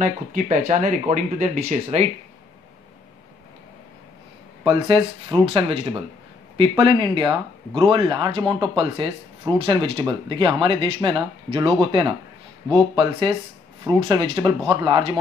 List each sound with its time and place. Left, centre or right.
0.0 s speech: right
4.6 s speech: right